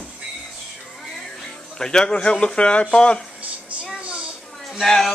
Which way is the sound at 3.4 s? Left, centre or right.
Right.